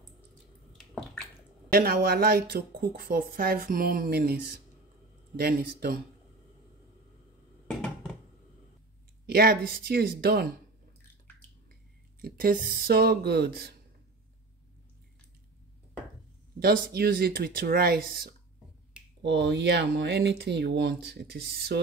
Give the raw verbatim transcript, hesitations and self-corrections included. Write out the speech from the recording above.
Then I will allow it to cook for five more minutes. Then it's done. Yeah, the stew is done. It tastes so good. Just use it with rice or yam or anything you want. It is so